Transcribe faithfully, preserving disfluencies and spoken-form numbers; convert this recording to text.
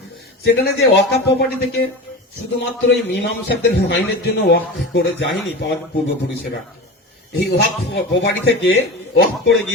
সেখানে যে ওয়াকাফ প্রপার্টি থেকে শুধুমাত্র এই ইমাম সাহেবদের মাইনের জন্য ওয়াকফ করে যায়নি আমাদের পূর্বপুরুষেরা, এই ওয়াকফ প্রপার্টি থেকে ওয়াকফ করে গিয়ে।